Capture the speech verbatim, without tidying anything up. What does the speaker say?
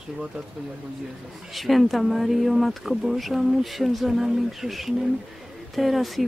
Żywota Twojego Jezus. Święta Maryjo, Matko Boża, módl się za nami grzesznymi, teraz i